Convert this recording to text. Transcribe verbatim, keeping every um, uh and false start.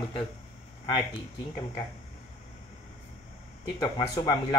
mươi tư, hai triệu chín trăm k. Tiếp tục mã số ba mươi lăm.